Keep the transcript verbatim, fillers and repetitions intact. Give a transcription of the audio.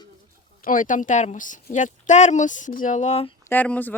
Ой, там термос. Я термос взяла. Термос.